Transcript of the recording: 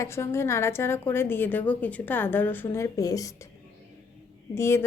একসঙ্গে নাড়াচাড়া করে দিয়ে দেবো কিছুটা আদা রসুনের পেস্ট। দিয়ে।